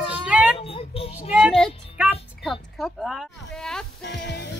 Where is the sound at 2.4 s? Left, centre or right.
Centre.